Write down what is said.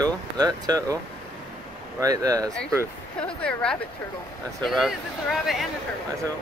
That turtle right there is proof. It looks like a rabbit turtle. That's a rabbit. It is. It's a rabbit and a turtle. That's a,